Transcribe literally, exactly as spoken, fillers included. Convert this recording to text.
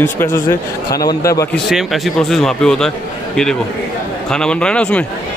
इस पैसों से खाना बनता है, बाकी सेम ऐसी प्रोसेस वहाँ पे होता है। ये देखो खाना बन रहा है ना उसमें।